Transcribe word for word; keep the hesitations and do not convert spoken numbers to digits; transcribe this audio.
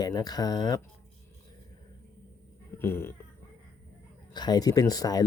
นะครับ อืม ใครที่เป็นสาย